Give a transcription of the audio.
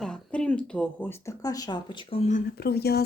Так, крім того, ось така шапочка у мене пров'язана.